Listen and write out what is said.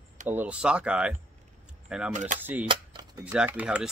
A little sockeye, and I'm going to see exactly how this